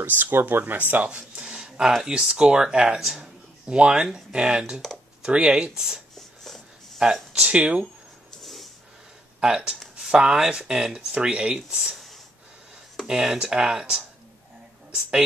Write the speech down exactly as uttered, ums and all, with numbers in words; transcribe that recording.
Scoreboard myself. Uh, you score at one and three eighths, at two, at five and three eighths, and at eight.